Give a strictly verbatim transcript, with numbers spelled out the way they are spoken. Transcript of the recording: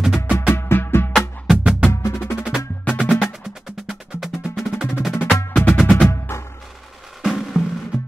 (no speech)